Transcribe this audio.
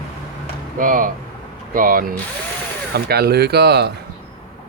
ก็ ก่อน ทำการรื้อก็